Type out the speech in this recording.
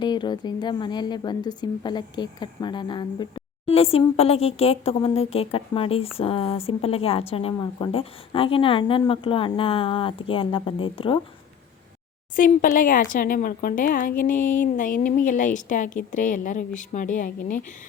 ಇರೋದ್ರಿಂದ ಮನೆಯಲ್ಲೇ ಬಂದು ಸಿಂಪಲಾಗಿ ಕೇಕ್ ಕಟ್ ಮಾಡೋಣ ಅಂದ್ಬಿಟ್ಟು ಇಲ್ಲೇ ಸಿಂಪಲಾಗಿ ಕೇಕ್ ತೊಗೊಂಬಂದು ಕೇಕ್ ಕಟ್ ಮಾಡಿ ಸಿಂಪಲಾಗಿ ಆಚರಣೆ ಮಾಡಿಕೊಂಡೆ. ಹಾಗೆಯೇ ಅಣ್ಣನ ಮಕ್ಕಳು, ಅಣ್ಣ, ಅತ್ತಿಗೆ ಎಲ್ಲ ಬಂದಿದ್ದರು. ಸಿಂಪಲಾಗಿ ಆಚರಣೆ ಮಾಡಿಕೊಂಡೆ. ಹಾಗೆಯೇ ನಿಮಗೆಲ್ಲ ಇಷ್ಟ ಆಗಿದ್ದರೆ ಎಲ್ಲರೂ ವಿಶ್ ಮಾಡಿ. ಹಾಗೆಯೇ.